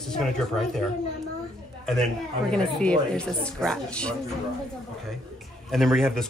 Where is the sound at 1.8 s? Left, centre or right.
Centre.